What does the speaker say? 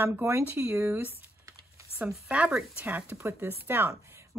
I'm going to use some Fabri-Tac to put this down. I'm